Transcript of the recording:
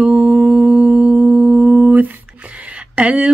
(no speech)